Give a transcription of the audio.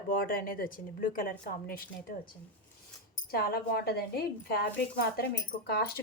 Border అనేది వచ్చింది. Blue colour combination అయితే వచ్చింది. చాలా బాగుంటుందండి. ఫ్యాబ్రిక్ మాత్రం మీకు కాస్ట్.